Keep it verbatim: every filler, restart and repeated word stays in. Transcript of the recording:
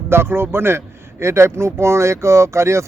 દાખલો બને એ ટાઈપનું પણ એક કાર્ય.